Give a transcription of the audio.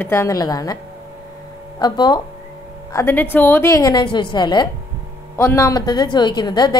എന്നുള്ളതാണ്. അപ്പോൾ അതിന്റെ ചോദ്യം എങ്ങനെയാണെന്ന് ചോദിച്ചാൽ, ഒന്നാമത്തത് ചോദിക്കുന്നത്,